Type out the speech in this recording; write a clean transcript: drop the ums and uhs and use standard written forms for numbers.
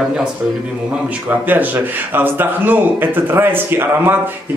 Обнял свою любимую мамочку, опять же, вздохнул этот райский аромат и